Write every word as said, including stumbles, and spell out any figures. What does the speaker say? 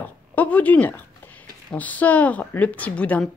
Au bout d'une heure, on sort le petit boudin de